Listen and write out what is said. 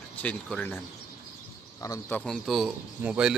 Change করে নেন, কারণ তখন তো মোবাইলের।